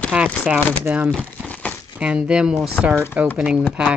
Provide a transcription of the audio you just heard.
packs out of them, and then we'll start opening the packs.